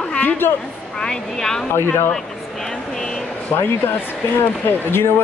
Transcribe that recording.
You don't. IG. I only have, like a spam page. Why you got spam page? You know what?